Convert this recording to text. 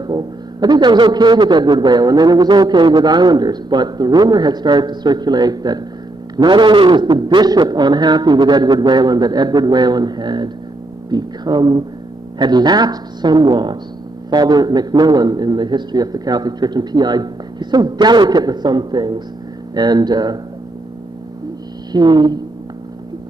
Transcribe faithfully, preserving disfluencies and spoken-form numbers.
I think that was okay with Edward Whalen, and it was okay with Islanders, but the rumor had started to circulate that not only was the bishop unhappy with Edward Whalen, that Edward Whalen had become, had lapsed somewhat. Father McMillan in the history of the Catholic Church and P I, he's so delicate with some things, and uh, he